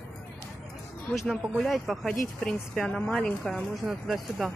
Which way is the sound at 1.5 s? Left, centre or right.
Centre.